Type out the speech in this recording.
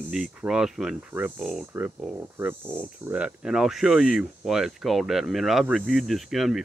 The Crosman triple, triple, triple threat. And I'll show you why it's called that in a minute. I've reviewed this gun